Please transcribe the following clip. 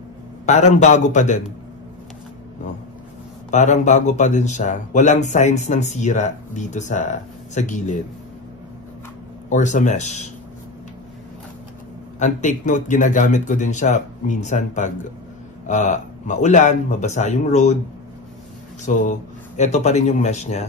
Parang bago pa din. No? Parang bago pa din siya. Walang signs ng sira dito sa gilid or sa mesh. And take note, ginagamit ko din siya minsan pag maulan, mabasa yung road. So, eto pa rin yung mesh niya.